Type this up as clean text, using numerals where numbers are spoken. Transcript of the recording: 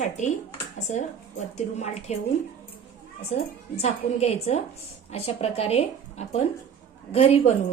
साठी असं वरती रुमाल ठेवून असं झाकून घ्यायचं. अशा प्रकारे आपण घरी बनवू.